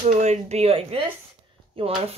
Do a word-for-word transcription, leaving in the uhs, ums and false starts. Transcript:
It would be like this. You want to